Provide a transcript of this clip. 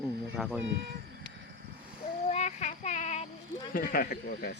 แม่ค้าก็ไม่มี กลัวขาสั่น กลัวขา